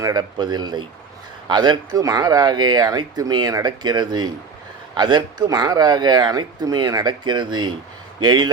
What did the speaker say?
நடப்பதில்லை. அதற்கு மாறாக அனைத்துமே நடக்கிறது. அதற்கு மாறாக அனைத்துமே நடக்கிறது. எழில.